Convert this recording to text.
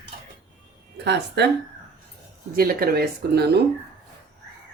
కాస్త జీలకర్ర వేసుకున్నాను.